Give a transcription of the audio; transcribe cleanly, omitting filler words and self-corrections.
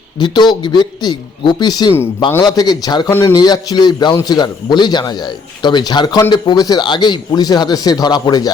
ধৃত ব্যক্তি গোপী সিং বাংলা থেকে ঝাড়খণ্ডে নিয়ে যাচ্ছিল এই ব্রাউন সুগার বলেই জানা যায়। তবে ঝাড়খণ্ডে প্রবেশের আগেই পুলিশের হাতে সে ধরা পড়ে যায়।